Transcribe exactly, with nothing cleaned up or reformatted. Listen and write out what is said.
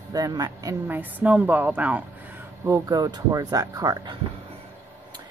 Then my, and my snowball amount will go towards that card.